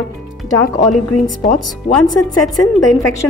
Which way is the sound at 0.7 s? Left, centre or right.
Left.